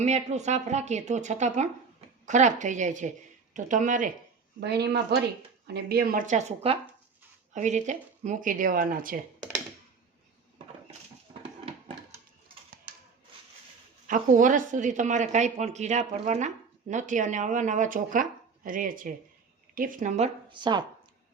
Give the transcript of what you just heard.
ગમે એટલું સાફ રાખીએ તો છતાં પણ ખરાબ થઈ જાય છે. તો તમારે બરણીમાં ભરી અને બે મરચાં સૂકા આવી રીતે મૂકી દેવાના છે. આખું વરસ સુધી તમારે કાંઈ પણ કીડા પડવાના નથી અને આવા નવા ચોખા રહે છે. Tips number 7.